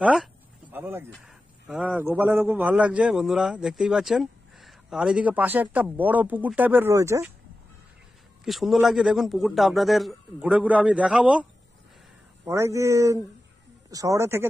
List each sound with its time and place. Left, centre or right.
0.0 s a sound: centre
1.1 s a man's voice: centre
8.5 s a man's voice: centre
12.4 s a man's voice: centre